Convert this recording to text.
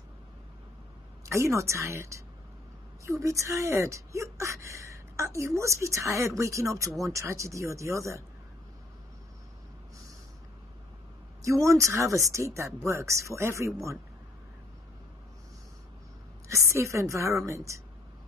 Are you not tired? You'll be tired. You must be tired waking up to one tragedy or the other. You want to have a state that works for everyone. A safe environment.